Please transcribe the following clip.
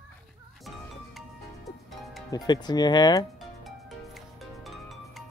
You fixing your hair?